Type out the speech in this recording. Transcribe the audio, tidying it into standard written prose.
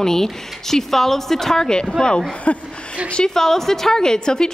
She follows the target. Whoa. She follows the target. So if you